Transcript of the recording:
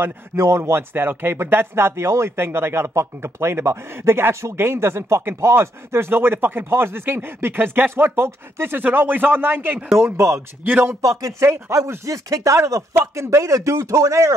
No one wants that, okay? But that's not the only thing that I got to fucking complain about. The actual game doesn't fucking pause. There's no way to fucking pause this game because guess what, folks? This is an always online game. Known bugs. You don't fucking say. I was just kicked out of the fucking beta due to an error.